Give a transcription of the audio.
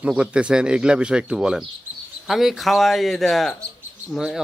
করতেছেন, এগুলা বিষয়ে একটু বলেন। আমি খাওয়াই এটা।